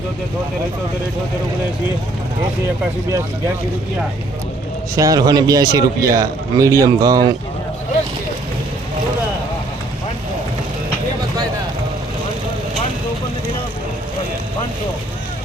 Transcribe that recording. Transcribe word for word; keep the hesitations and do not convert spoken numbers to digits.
પંચોતેર, છોતેર, સિત્તોતેર, અઠોતેર, ઓગણએંસી, એંસી, એકાસી, બ્યાસી, બ્યાસી રૂપિયા. ચારસો ને બ્યાસી રૂપિયા મીડિયમ ઘઉં. પાંચસો, પાંચસો ઉપર નથી, પાંચસો.